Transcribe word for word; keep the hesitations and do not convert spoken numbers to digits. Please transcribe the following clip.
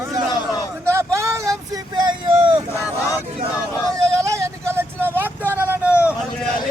జిందాబాద్ MCPI. ఎన్నికలు ఇచ్చిన వాగ్దానాలను.